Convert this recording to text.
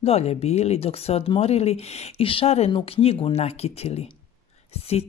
Dolje bili dok se odmorili i šarenu knjigu nakitili.